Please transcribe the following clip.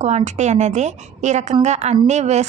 Quantity అనేది. ఈ రకంగా అన్నీ.